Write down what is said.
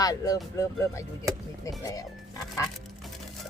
เริ่มอายุเยอะนิดนึงแล้วนะคะ